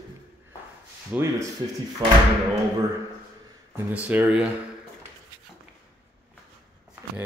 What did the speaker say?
I believe it's 55 and over in this area.